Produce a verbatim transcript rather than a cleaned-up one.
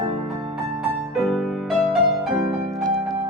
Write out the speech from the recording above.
(no speech)